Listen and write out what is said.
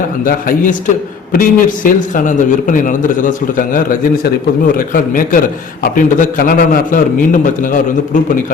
அந்த highest premier சேல்ஸ்க்கான அந்த விற்பனை நடந்திருக்கதா சொல்லிருக்காங்க. ரஜினி சார் எப்போதுமே ஒரு ரெக்கார்ட் மேக்கர் அப்படின்றத கனடா நாட்டில் அவர் மீண்டும் பார்த்தீங்கன்னா அவர் வந்து ப்ரூவ் பண்ணி.